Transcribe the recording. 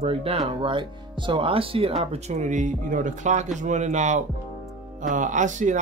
Break down, right? So I see an opportunity, you know, the clock is running out. I see an